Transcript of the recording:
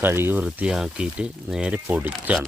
കഴുകി വൃത്തിയാക്കിയിട്ട് നേരെ പൊടിച്ചാണ്.